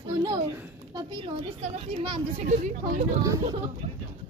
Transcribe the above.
Oh no, Papino, ti stanno filmando, sei così famoso.